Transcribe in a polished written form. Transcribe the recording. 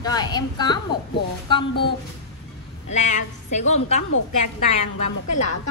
Rồi em có một bộ combo là sẽ gồm có một gạt tàn và một cái lọ.